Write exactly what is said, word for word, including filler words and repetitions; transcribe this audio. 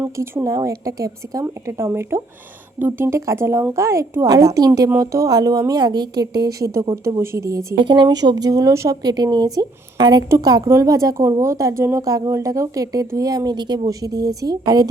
কিছু না, ওই একটা ক্যাপসিকাম, একটা টমেটো, দু তিনটে কাঁচা লঙ্কা আর একটু আদা, তিনটে মতো আলু আমি আগেই কেটে সিদ্ধ করতে বসিয়ে দিয়েছি। এখানে আমি সবজিগুলো সব কেটে নিয়েছি। আর একটু কাঁকরোল ভাজা করব, তার জন্য কাঁকরোলটাকেও কেটে ধুয়ে আমি এদিকে বসিয়ে দিয়েছি। আর।